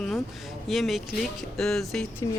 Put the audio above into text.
Yemeklik zeytinyağı.